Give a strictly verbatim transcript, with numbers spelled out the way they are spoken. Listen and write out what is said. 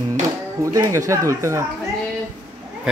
Huh deuhin ka hria dul te kha.